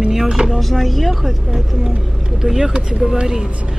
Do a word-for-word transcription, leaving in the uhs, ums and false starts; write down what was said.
Я уже должна ехать, поэтому буду ехать и говорить.